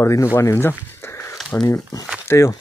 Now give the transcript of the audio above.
गरिदिनु पर्ने हुन्छ। अनि त्यही हो।